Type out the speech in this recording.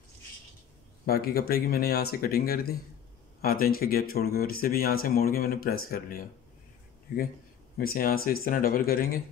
बाकी कपड़े की मैंने यहाँ से कटिंग कर दी, आधा इंच का गैप छोड़ के, और इसे भी यहाँ से मोड़ के मैंने प्रेस कर लिया। ठीक है, इसे यहाँ से इस तरह डबल करेंगे।